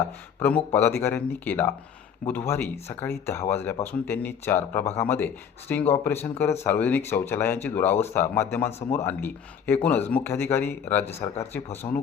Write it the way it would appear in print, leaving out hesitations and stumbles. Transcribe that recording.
प्रमुख पदाधिकाऱ्यांनी केला. बुधवारी सकाळी 10 वाजल्यापासून त्यांनी चार प्रभागामध्ये स्टिंग ऑपरेशन करत सार्वजनिक शौचालयांची दुरावस्था माध्यमांसमोर आणली. एकूणच मुख्याधिकारी राज्य सरकारची फसवणूक.